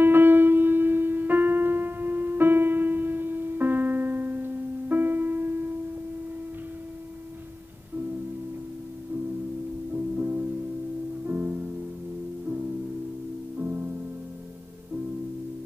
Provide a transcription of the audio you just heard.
(no speech)